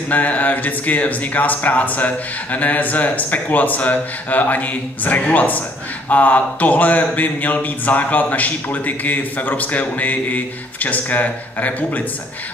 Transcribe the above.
Ne vždycky vzniká z práce, ne ze spekulace, ani z regulace. A tohle by měl být základ naší politiky v Evropské unii i v České republice.